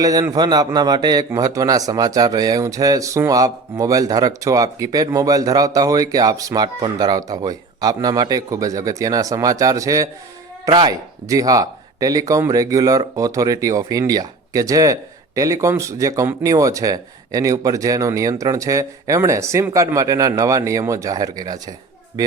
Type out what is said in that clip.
Fun આપના માટે એક મહત્વના સમાચાર લઈ આવ્યું છે. શું આપ મોબાઈલ ધારક છો? આપ કીપેડ મોબાઈલ ધરાવતા હોય કે આપ સ્માર્ટફોન ધરાવતા હોય, આપના માટે ખૂબ જ અગત્યના સમાચાર છે. ટ્રાય, જી હા, Telecom Regulatory Authority of India, કે જે ટેલિકોમ્સ જે કંપનીઓ છે એની ઉપર જેનું નિયંત્રણ છે, એમણે સિમ કાર્ડ માટેના નવા નિયમો જાહેર કર્યા છે.